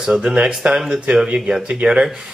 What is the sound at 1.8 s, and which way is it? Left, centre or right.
Speech, centre.